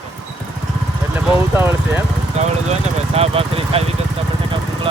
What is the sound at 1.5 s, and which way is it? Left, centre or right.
Speech, centre.